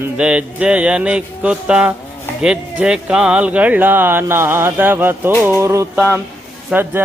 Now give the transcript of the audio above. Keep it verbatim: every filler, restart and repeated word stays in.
ಒಂದೆಜ್ಜೆಯ ನಿಕ್ಕುತ್ತ ಗೆಜ್ಜೆ ಕಾಲ್ಗಳ ನಾದವ ತೋರುತ್ತ ಸಜ್ಜ.